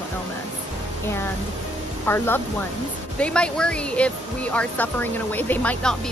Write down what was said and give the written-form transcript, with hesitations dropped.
Illness. And our loved ones, they might worry if we are suffering in a way they might not be.